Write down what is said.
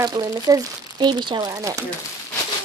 Balloon. It says baby shower on it.